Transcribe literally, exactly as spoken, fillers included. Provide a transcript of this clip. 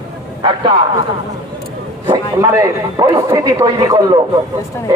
একটা মানে পরিস্থিতি তৈরি করলো।